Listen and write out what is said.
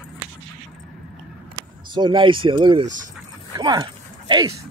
So nice here. Look at this. Come on, Ace.